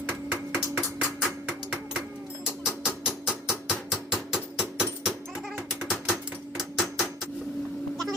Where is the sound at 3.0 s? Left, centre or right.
Centre.